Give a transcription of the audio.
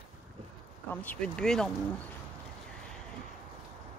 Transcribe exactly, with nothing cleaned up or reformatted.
Encore un petit peu de buée dans mon...